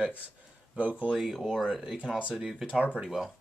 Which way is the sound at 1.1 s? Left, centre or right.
Centre.